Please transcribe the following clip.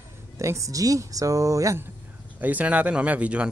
Thanks, G. So, yan. Ayusin na natin. Mamaya videohan.